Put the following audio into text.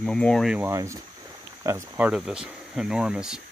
Memorialized as part of this enormous